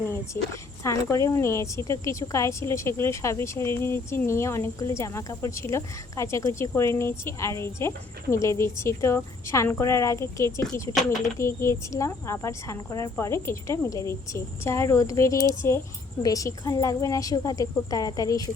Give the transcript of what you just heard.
নিয়েছি, স্নান করেও নিয়েছি। তো কিছু কাজ ছিল সেগুলো সবই সেরে নিয়েছি, নিয়ে অনেকগুলো জামা কাপড় ছিল কাচাকুচি করে নিয়েছি, আর এই যে মিলে দিচ্ছি। তো স্নান করার আগে কেচে কিছুটা মিলে দিয়ে গিয়েছিলাম, আবার স্নান করার পরে কিছুটা মিলে দিচ্ছি। যা রোদ বেরিয়েছে, বেশিক্ষণ লাগবে না শুকাতে, খুব তাড়াতাড়ি।